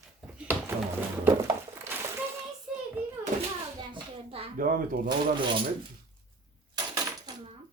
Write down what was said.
Tamam, onu ver. Ben en sevdiğim oyunu alacağım şuradan. Devam et oradan. Oradan devam et. Tamam.